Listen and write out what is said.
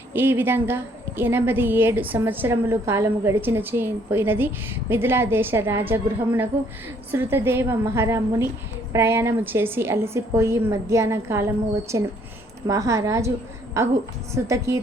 ఈ విధంగా 87 సంవత్సరములు కాలము గడిచిన పోయినది. మిథిలాదేశ రాజగృహమునకు శ్రుతదేవ మహాముని ప్రయాణము చేసి అలసిపోయి మధ్యాహ్న కాలము వచ్చెను. మహారాజు అగు.